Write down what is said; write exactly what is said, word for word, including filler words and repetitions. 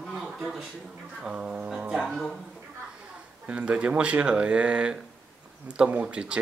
Ờ, nên đợi chỉ muốn sửa hơi tao một chỉ.